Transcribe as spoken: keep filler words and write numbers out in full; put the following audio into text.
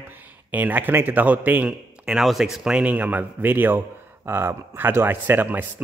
And I connected the whole thing, and I was explaining on my video um, how do I set up my,